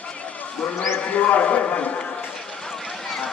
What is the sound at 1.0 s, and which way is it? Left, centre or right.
Speech, left.